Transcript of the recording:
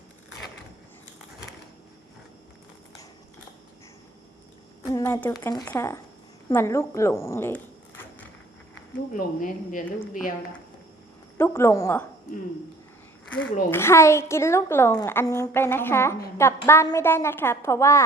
มาดูกันค่ะ เหมือนลูกหลงเลย ลูกหลงไงเหลือลูกเดียวแล้ว ลูกหลงเหรอ อืม ลูกหลง ใครกินลูกหลงอันนี้ไปนะคะ เอาใหม่ กลับบ้านไม่ได้นะคะ เพราะว่า